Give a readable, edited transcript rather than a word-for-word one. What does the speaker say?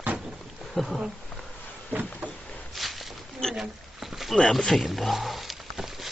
Nem, fényből.